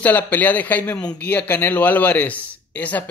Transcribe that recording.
La pelea de Jaime Munguía Canelo Álvarez. Esa